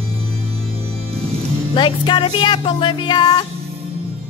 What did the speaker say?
Legs gotta be up, Olivia.